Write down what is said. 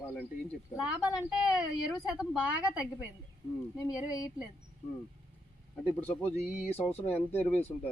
అంటే ఏం చెప్తారు? లాభాలంటే ఎరువు శాతం బాగా తగ్గిపోయింది. మేము ఎరువు వేయట్లేదు. అంటే ఇప్పుడు సపోజ్ ఈ సంవత్సరం ఎంత ఎరువు వేసి ఉంటారు?